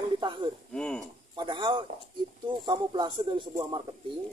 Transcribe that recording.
Ditaheur. Padahal itu kamuflase dari sebuah marketing.